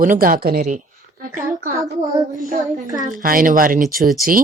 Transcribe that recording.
గాకనిరి. ఆయన వారిని చూచి.